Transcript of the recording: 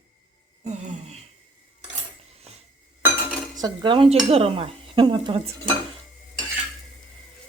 सगळं म्हणजे गरम आहे महत्त्वाचं.